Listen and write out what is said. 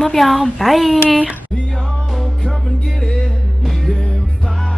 Love y'all. Bye. Y'all come and get it.